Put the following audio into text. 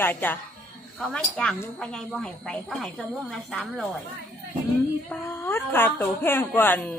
จ้ะจ้ะ เขาไม่จ้างอยู่ภายในบ่ให้ไปเขาให้ชั่วโมงละ300 ป๊าดค่าตัวแพงกว่าอัน